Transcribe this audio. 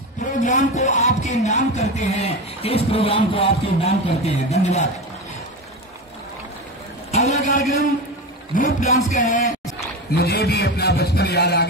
Programme को आपके नाम करते हैं, इस प्रोग्राम को आपके नाम करते हैं। धन्यवाद। अगला कार्यक्रम ग्रुप डांस का है। मुझे भी अपना बचपन याद आ।